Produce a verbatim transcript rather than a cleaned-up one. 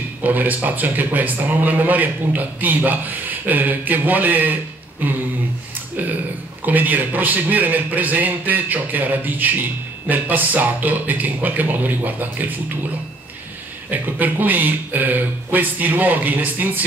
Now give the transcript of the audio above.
Può avere spazio anche questa, ma una memoria appunto attiva eh, che vuole mh, eh, come dire, proseguire nel presente ciò che ha radici nel passato e che in qualche modo riguarda anche il futuro. Ecco, per cui eh, questi luoghi in estinzione